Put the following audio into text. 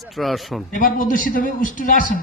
উষ্ট্রাসন। এবার প্রদর্শিত হবে উষ্ট্রাসন।